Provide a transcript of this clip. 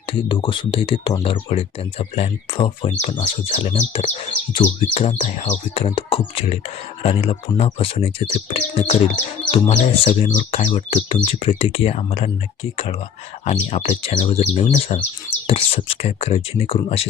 ते दोघंसुद्धा इथे तोंडावर पडेल. त्यांचा प्लॅन फ्लॉप होईल. पण असं झाल्यानंतर जो विक्रांत आहे हा विक्रांत खूप चिडेल, राणीला पुन्हा फसवण्याचा ते प्रयत्न करेल. तुम्हाला या सगळ्यांवर काय वाटतं? तुमची प्रतिक्रिया आम्हाला नक्की कळवा आणि आपल्या चॅनलवर जर नवीन असाल तर सबस्क्राईब करा, जेणेकरून असे.